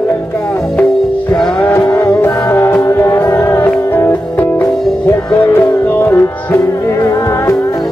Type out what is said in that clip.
かシャンバラ心の内に。